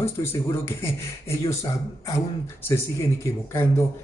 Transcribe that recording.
Estoy seguro que ellos aún se siguen equivocando.